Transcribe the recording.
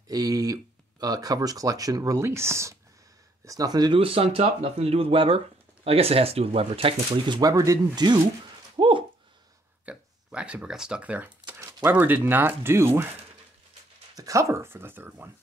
A covers collection release. It's nothing to do with Suntup, nothing to do with Weber. I guess it has to do with Weber, technically, because Weber didn't do... Whew, wax paper got stuck there. Weber did not do the cover for the third one.